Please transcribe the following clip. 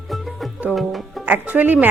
তো অ্যাকচুয়ালি।